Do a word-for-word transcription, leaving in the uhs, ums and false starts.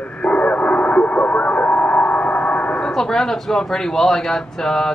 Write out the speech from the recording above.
Cool Club Roundup. Cool Club Roundup's going pretty well. I got uh,